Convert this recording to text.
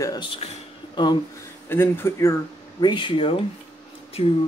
Desk. And then put your ratio to